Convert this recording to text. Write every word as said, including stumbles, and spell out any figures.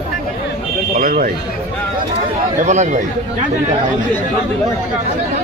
পলাশ ভাই, এ পলাশ ভাই, ছবিটা হয়নি।